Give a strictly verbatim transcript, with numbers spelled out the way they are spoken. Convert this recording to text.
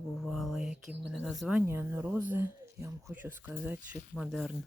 Бувало, які в мене названня, но рози, я вам хочу сказати, шик модерн.